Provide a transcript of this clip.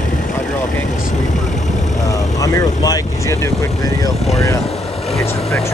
Hydraulic angle sweeper. I'm here with Mike. He's gonna do a quick video for you. We'll get you the picture.